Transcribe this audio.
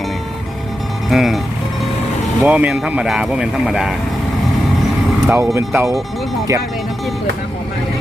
นี่ เออ บ่แมนธรรมดาบ่แมนธรรมดา เตาก็เป็นเตา อุ้ยหอแก๊ส มมากเลยนะพี่เปิดมาหอมมากเลย